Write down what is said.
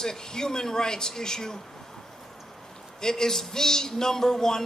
Human rights issue. It is the number one.